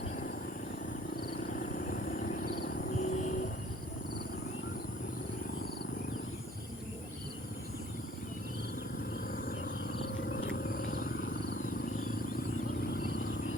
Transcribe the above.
(no speech)